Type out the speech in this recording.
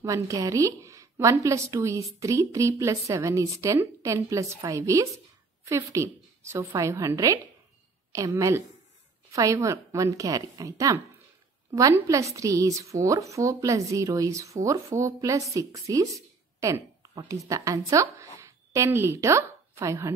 1 carry. 1 plus 2 is 3, 3 plus 7 is 10, 10 plus 5 is 15. So 500 ml. 5 1 carry ಆಯಿತಾ? 1 plus 3 is 4, 4 plus 0 is 4, 4 plus 6 is 10. What is the answer? 10 litre 500.